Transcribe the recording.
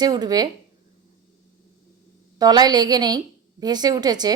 উঠবে, তলায় লেগে নেই, ভেসে উঠেছে।